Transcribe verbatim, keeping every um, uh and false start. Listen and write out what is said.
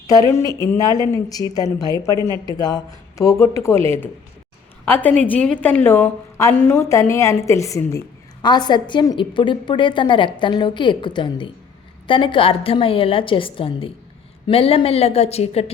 తరుణ్ణి ఇన్నాళ్ల నుంచి తను భయపడినట్టుగా పోగొట్టుకోలేదు. అతని జీవితంలో అన్నూ తనే అని తెలిసింది. ఆ సత్యం ఇప్పుడిప్పుడే తన రక్తంలోకి ఎక్కుతోంది. తనకు అర్థమయ్యేలా చేస్తోంది. మెల్లమెల్లగా చీకట్లో.